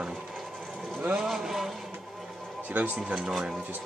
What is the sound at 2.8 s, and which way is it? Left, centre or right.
Speech, right.